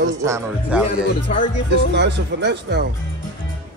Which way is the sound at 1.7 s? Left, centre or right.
Right.